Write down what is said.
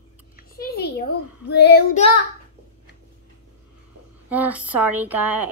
Susie, you're rude. Oh, sorry, guys.